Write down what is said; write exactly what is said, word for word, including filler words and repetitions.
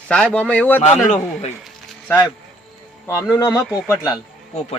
સાહેબ, આમાં એવું હતું ને મામલો શું હોય? સાહેબ, આમનું નામ હે પોપટલાલ. પોપટ.